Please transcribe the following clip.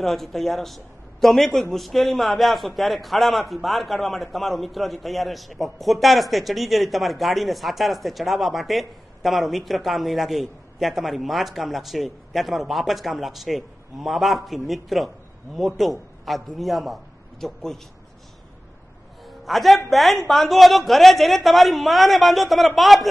હજી તૈયાર હશે. તમે કોઈ મુશ્કેલીમાં આવ્યા હશો ત્યારે ખાડામાંથી બહાર કાઢવા માટે તમારો મિત્ર હજી તૈયાર હશે, પણ ખોટા રસ્તે ચડી ગયેલી તમારી ગાડીને સાચા રસ્તે ચડાવવા માટે તમારો મિત્ર કામ નહીં લાગે. ત્યાં તમારી માં જ કામ લાગશે, ત્યાં તમારો બાપ જ કામ લાગશે. મા બાપથી મિત્ર મોટો આ દુનિયામાં જો કોઈ છે. આજે બેન બાંધવો તો ઘરે જઈને તમારી માને બાંધો, તમારા બાપને.